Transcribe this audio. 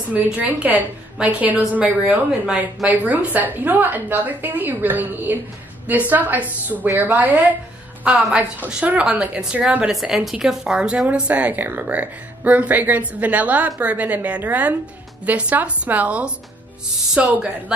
Mood drink and my candles in my room and my room set. You know what? Another thing that you really need, this stuff, I swear by it. I've showed it on like Instagram, but it's Antica Farms, I want to say. I can't remember. Room fragrance, vanilla, bourbon, and mandarin. This stuff smells so good.